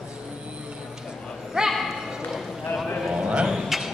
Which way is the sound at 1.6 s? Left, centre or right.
Centre.